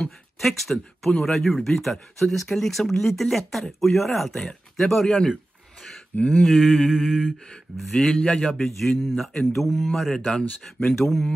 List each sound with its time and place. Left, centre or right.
0.4 s speech: centre
6.1 s a sound: left
6.4 s speech: centre
7.9 s speech: centre